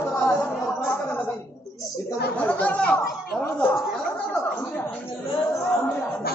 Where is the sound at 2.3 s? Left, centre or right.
Centre.